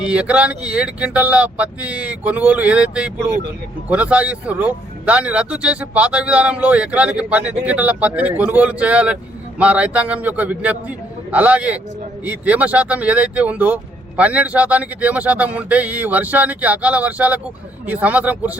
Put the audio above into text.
ఈ ఎకరానికి 7 క్వింటళ్ల పత్తి కొనుగోలు ఏదైతే ఇప్పుడు కొనసాగిస్తున్నారో దాన్ని రద్దు చేసి పాత విధానంలో ఎకరానికి 12 క్వింటళ్ల పత్తిని కొనుగోలు చేయాలని మా రైతాంగం యొక్క విజ్ఞప్తి. అలాగే ఈ తేమ శాతం ఏదైతే ఉందో 12% తేమ శాతం ఉంటే ఈ వర్షానికి, అకాల వర్షాలకు ఈ సంవత్సరం కురిసిన